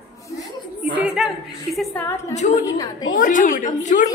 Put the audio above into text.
इसे ना, इसे 7 लाख झूठ और झूठ झूठ।